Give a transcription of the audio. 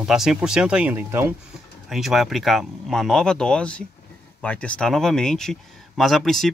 Não está 100% ainda, então a gente vai aplicar uma nova dose, vai testar novamente, mas a princípio.